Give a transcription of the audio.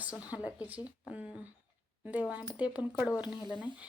हलाखीची, पण देवाने ते पण कडवर नेलं नाही.